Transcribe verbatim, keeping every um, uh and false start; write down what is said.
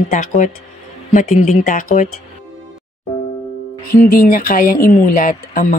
Takot, matinding takot. Hindi niya kayang imulat ang mga